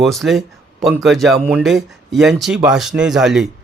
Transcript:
भोसले, पंकजा मुंडे यांची भाषणे झाली.